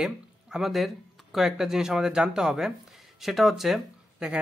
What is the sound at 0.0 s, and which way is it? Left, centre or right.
Speech, centre.